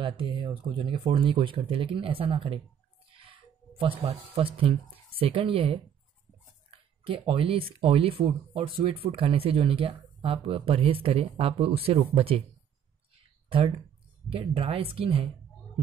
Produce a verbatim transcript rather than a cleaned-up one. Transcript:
लगाते हैं, उसको जो है कि फोड़ने की कोशिश करते हैं, लेकिन ऐसा ना करें। फर्स्ट बात, first thing. Second ये है कि oily oily food और स्वीट फूड खाने से जो है क्या आप परहेज़ करें, आप उससे रोक बचें। थर्ड कि ड्राई स्किन है।